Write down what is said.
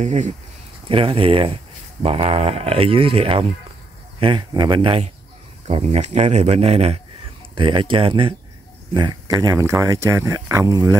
Cái đó thì bà ở dưới thì ông ha, là bên đây, còn ngặt đó thì bên đây nè, thì ở trên á nè, cả nhà mình coi ở trên á, ông lên.